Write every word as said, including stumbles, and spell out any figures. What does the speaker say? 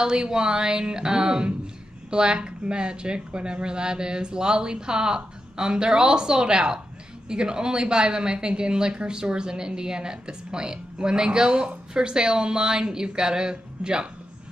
Wine, um, Black Magic, whatever that is, Lollipop. Um, they're all sold out. You can only buy them, I think, in liquor stores in Indiana at this point. When they go for sale online, you've got to jump.